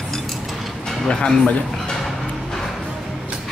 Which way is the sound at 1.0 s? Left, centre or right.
Centre.